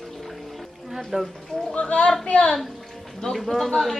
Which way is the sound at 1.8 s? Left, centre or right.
Left.